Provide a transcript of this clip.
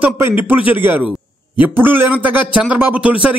ప్రభుత్వంపై నిప్పులు చెరిగారు. ఎప్పుడూ లేనంతగా చంద్రబాబు తొలిసారి.